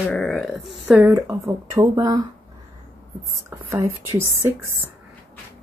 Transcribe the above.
3rd of October. It's 5 to 6.